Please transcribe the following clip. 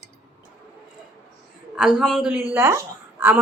আলহামদুলিল্লাহ।